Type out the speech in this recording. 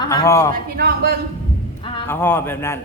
เอาห่อ ให้พี่น้องเบิ่ง เอาห่อแบบนั้น